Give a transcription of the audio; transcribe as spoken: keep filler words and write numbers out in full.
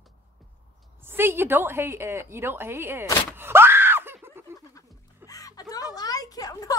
See, you don't hate it. You don't hate it. I don't like it. I'm not.